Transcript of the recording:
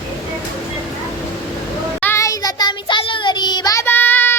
Bye, आता आम्ही चाललो घरी. Bye bye.